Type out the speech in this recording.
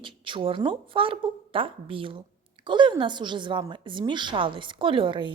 Чорну фарбу та білу. Коли в нас уже з вами змішались кольори,